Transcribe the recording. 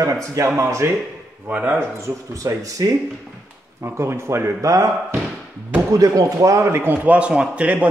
Un petit garde-manger. Voilà, je vous ouvre tout ça ici. Encore une fois, le bar. Beaucoup de comptoirs. Les comptoirs sont en très bon